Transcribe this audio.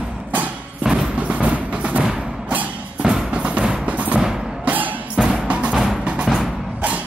(no speech)